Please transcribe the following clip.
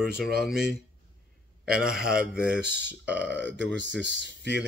Around me, and I had this, there was this feeling.